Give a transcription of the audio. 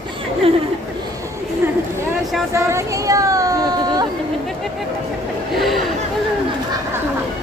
Yeah, shout out. Saranghaeyo.